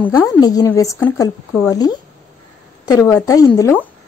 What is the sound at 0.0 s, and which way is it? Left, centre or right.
A woman's voice, centre.